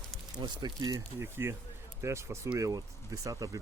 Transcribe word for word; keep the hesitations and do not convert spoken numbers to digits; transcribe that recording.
Ось такі, які теж фасує от десята.